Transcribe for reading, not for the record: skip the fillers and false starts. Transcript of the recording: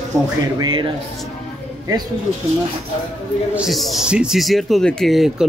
Con gerberas. Eso es lo que más. Sí, es cierto de que